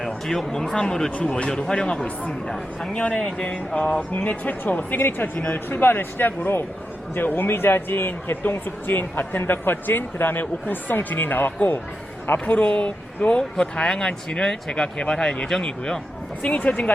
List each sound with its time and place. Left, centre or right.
0.0 s speech: centre; by 11.8 s left
12.5 s speech: left